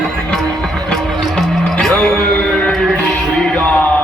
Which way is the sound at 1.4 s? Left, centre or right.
Centre.